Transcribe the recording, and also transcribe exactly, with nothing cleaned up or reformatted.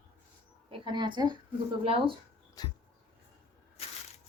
এখানে আছে দুটো ব্লাউজ।